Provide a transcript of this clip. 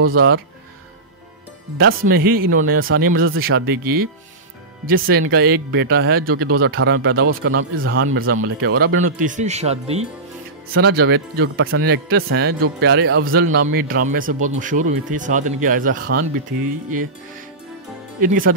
2010 में ही इन्होंने सानिया मिर्ज़ा से शादी की, जिससे इनका एक बेटा है जो कि 2018 में पैदा हुआ, उसका नाम इजहान मिर्ज़ा मलिक है। और अब इन्होंने तीसरी शादी सना जावेद, जो कि पाकिस्तानी एक्ट्रेस हैं, जो प्यारे अफजल नामी ड्रामे से बहुत मशहूर हुई थी, साथ इनकी आयज़ा खान भी थी, ये इनके साथ।